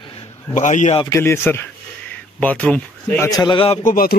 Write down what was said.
आइए आपके लिए सर बाथरूम अच्छा लगा आपको बाथरूम?